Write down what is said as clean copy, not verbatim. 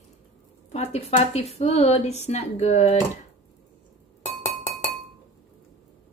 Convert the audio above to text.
Fatty, fatty food is not good.